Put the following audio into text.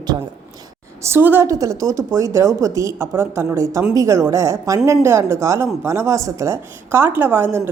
விட்டுறாங்க. சூதாட்டத்தில் தோற்று போய் திரௌபதி அப்புறம் தன்னுடைய தம்பிகளோட 12 ஆண்டு காலம் வனவாசத்தில் காட்டில் வாழ்ந்துட்டு.